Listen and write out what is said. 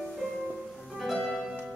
(no speech)